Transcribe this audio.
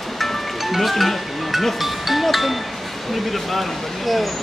Nothing happened. No, nothing. Nothing. Maybe the bottom, but nothing.